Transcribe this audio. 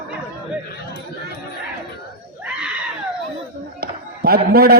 13వ.